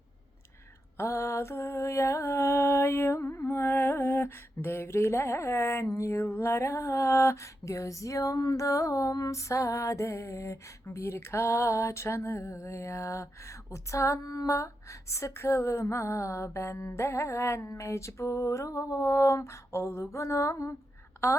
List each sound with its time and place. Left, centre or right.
0.9 s mantra: left
9.5 s music: left
15.1 s music: left
21.2 s mantra: left